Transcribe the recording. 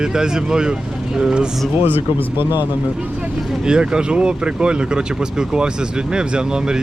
Зі мною з возиком з бананами. І я кажу: "О, прикольно". Коротше, поспілкувався з людьми, взяв номер.